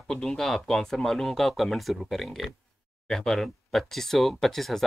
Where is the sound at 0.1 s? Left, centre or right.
Centre.